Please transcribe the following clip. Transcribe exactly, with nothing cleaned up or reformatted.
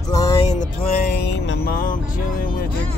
Flying the plane, my mom chilling with her.